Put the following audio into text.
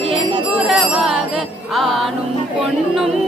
என் குரவாக ஆணும் பொன்னும்.